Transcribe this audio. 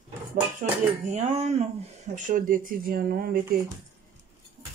Lè w ap chode vyann, w ap chode ti vyann ou, mete.